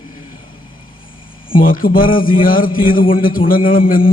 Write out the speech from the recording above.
മഖ്ബറ സിയാറത്ത് ചെയ്തുകൊണ്ട് തുടങ്ങണമെന്ന്.